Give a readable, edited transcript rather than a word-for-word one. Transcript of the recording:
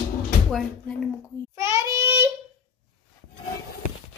Wala na mo ko. Freddy!